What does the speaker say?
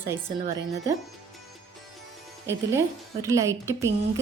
Size എന്ന് പറയുന്നത്. ഇതിൽ ഒരു ലൈറ്റ് പിങ്ക്.